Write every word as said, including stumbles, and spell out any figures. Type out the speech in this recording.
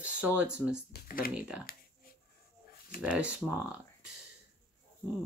Swords, Miss Bonita. It's very smart. Hmm.